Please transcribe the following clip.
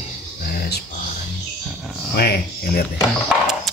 Guys, parah ini. Weh, yang lihat deh.